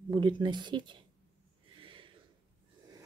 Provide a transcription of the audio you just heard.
Будет носить.